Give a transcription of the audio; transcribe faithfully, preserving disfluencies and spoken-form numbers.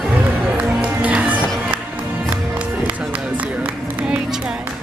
Your tongue out, Sierra. I already tried.